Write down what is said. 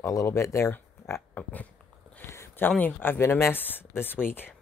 A little bit there. I'm telling you, I've been a mess this week.